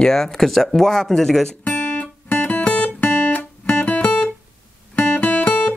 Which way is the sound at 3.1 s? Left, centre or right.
Left.